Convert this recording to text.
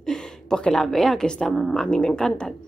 Pues que las vea, que están, a mí me encantan.